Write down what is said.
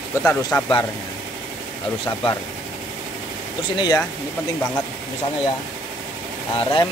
Kita harus sabar ya. Harus sabar. Terus ini ya, ini penting banget. Misalnya ya, rem.